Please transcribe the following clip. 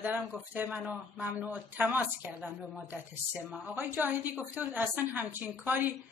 برادرم گفته منو ممنوع تماس کردن به مدت 3 ماه. آقای جاهدی گفته بود اصلا همچین کاری.